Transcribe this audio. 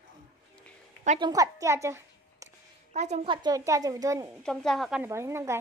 Ka chom khat tia chu. Ka chom khat chu tia chu video chomcha khat kana bol hin na guys.